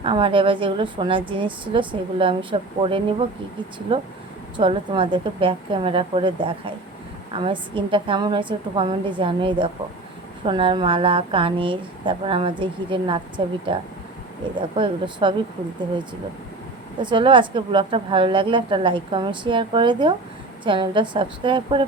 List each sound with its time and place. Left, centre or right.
0.0 s a woman's voice: centre
14.8 s a woman's voice: centre
17.0 s a woman's voice: centre